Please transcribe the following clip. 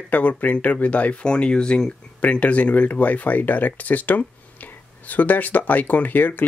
Our printer with iPhone using printer's inbuilt Wi-Fi Direct system. So that's the icon here.